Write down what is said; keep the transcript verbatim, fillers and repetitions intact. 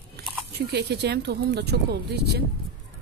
Çünkü ekeceğim tohum da çok olduğu için.